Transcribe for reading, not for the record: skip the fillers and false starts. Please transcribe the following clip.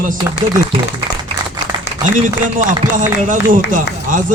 शब्द देतो. आणि मित्रांनो, आपला हा लढा जो होता आज.